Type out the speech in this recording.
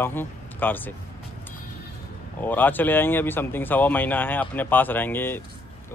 हूँ कार से और आज चले जाएंगे। अभी समथिंग 1.25 महीना है, अपने पास रहेंगे।